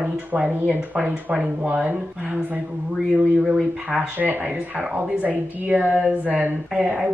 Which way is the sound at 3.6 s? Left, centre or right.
Centre.